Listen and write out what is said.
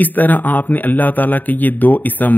इस तरह आपने अल्लाह ताला के ये दो इस्म।